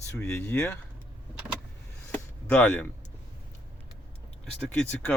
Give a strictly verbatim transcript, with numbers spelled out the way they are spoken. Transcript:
Працює, є. Далі. Ось такий цікавий.